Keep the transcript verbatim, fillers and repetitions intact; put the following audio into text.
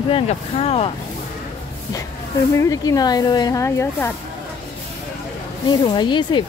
เพื่อนกับข้าวอ่ะ คือไม่รู้จะกินอะไรเลยนะคะ เยอะจัด นี่ถุงละยี่สิบ